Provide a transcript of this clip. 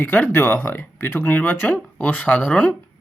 অধিকার দেওয়া হয়, পৃথক নির্বাচন ও সাধারণ।